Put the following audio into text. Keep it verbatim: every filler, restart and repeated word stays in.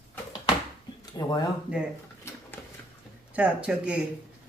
요거요? 네. 자, 저기.